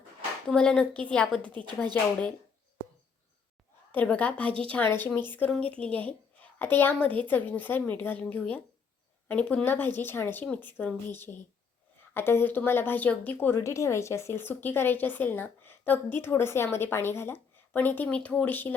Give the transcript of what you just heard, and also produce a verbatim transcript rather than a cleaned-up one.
तुम्हाला नक्कीच या पद्धतीची भाजी आवडेल. तर बघा, भाजी छान अशी मिक्स करून घेतलेली आहे. आता यामध्ये चवीनुसार मीठ घालून घेऊया आणि पुन्हा भाजी छान अशी मिक्स करून घ्यायची आहे. आता जर तुम्हाला भाजी अगदी कोरडी ठेवायची असेल, सुकी करायची असेल ना, तर अगदी थोडंसं यामध्ये पाणी घाला. पण इथे मी थोडीशी.